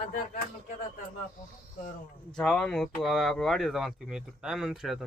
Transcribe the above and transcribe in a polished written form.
આધાર card નું કેતા તાર બાપુ શું કરવાનું? જવાનું હતું, હવે આપણે વાડીએ જવાનું થયું મિત્રો, ટાઈમ નથી રહેતો.